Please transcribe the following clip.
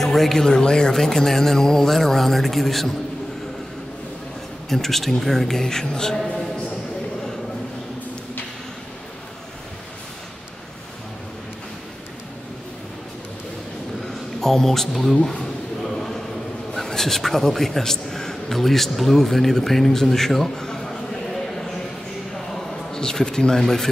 Irregular layer of ink in there and then roll that around there to give you some interesting variegations. Almost blue. This is probably has the least blue of any of the paintings in the show. This is 59 by